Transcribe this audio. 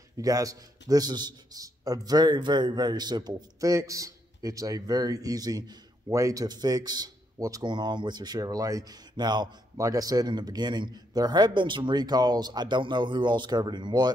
You guys, this is a very, very, very simple fix. It's a very easy way to fix what's going on with your Chevrolet. Now, like I said in the beginning, there have been some recalls. I don't know who all's covered in what.